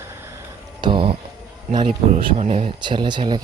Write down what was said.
তো নারী পুরুষ মানে ছেলে ছেলেকে।